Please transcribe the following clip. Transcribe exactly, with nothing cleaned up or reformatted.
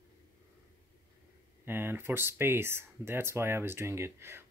And for space, that's why I was doing it.